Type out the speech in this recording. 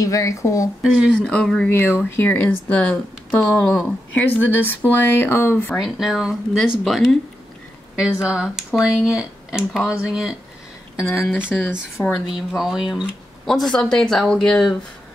Very cool. This is just an overview. Here is the little, here's the display of right now. This button is playing it and pausing it, and then this is for the volume. Once this updates, I will give